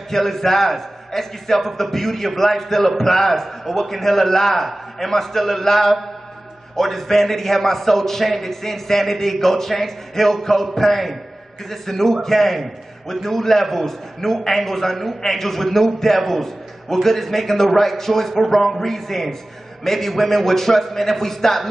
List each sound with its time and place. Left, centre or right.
0.1 s a man's voice: centre